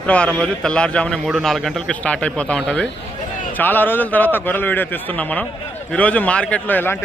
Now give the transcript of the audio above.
శుక్రవారం రోజు తెల్లారుజామునే 3-4 గంటలకి స్టార్ట్ అయిపోతూ ఉంటుంది. చాలా రోజుల తర్వాత గొర్రెల వీడియో తీస్తున్నాం మనం. ఈరోజు మార్కెట్లో ఎలాంటి